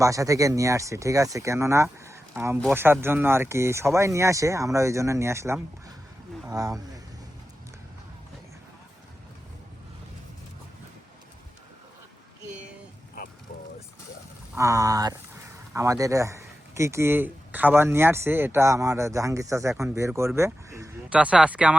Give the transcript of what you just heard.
বাসা থেকে নিয়ে আসছি, ঠিক আছে, কেননা বসার জন্য আর কি সবাই নিয়ে আসে, আমরা ওই জন্য নিয়ে আসলাম। আর আমাদের কি কি খাবার নিয়ে আসছে এটা আমার জাহাঙ্গীর চাচা এখন বের করবে। চাচা আজকে।